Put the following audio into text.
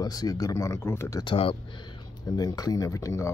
I see a good amount of growth at the top, and then clean everything out.